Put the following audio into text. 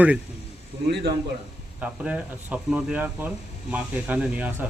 তারপরে স্বপ্ন দেওয়ার পর মাকে এখানে নিয়ে আসা।